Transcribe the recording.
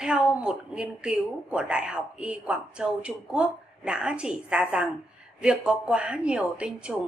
Theo một nghiên cứu của Đại học Y Quảng Châu, Trung Quốc đã chỉ ra rằng việc có quá nhiều tinh trùng.